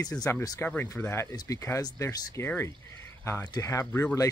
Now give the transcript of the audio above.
Reasons I'm discovering for that is because they're scary. To have real relationships.